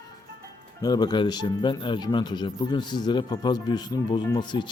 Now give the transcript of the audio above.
Merhaba kardeşlerim, ben Ercüment Hoca. Bugün sizlere papaz büyüsünün bozulması için